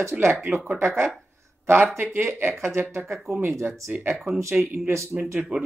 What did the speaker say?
ছিল 1 লক্ষ টাকা, তার থেকে 1000 টাকা কমে যাচ্ছে। এখন সেই ইনভেস্টমেন্টের।